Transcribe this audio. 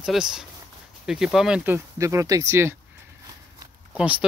Înțeles, echipamentul de protecție constă.